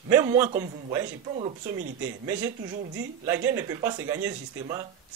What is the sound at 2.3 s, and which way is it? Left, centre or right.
Speech, centre.